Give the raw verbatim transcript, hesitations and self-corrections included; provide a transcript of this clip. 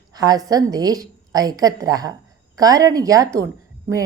हा संदेश ऐकत राहा, कारण यातून मिळणारे.